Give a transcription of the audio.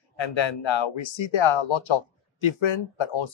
And then we see there are lots of different but also